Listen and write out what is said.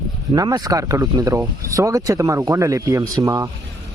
નમસ્કાર ખેડૂત મિત્રો, સ્વાગત છે તમારું ગોંડલ એપીએમસીમાં.